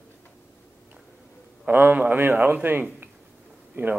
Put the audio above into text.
I mean, I don't think, you know,